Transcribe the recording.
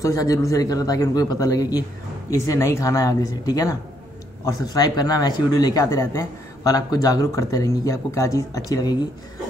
के साथ जरूर शेयर करना ताकि उनको भी पता लगे कि इसे नहीं खाना है आगे से, ठीक है ना। और सब्सक्राइब करना, हम ऐसी वीडियो लेके आते रहते हैं और आपको जागरूक करते रहेंगे कि आपको क्या चीज़ अच्छी लगेगी।